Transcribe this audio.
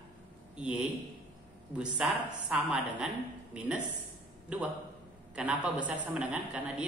Y besar sama dengan minus 2. Kenapa besar sama dengan? Karena dia